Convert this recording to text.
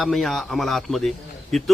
आम्हाला आतमध्ये इथं.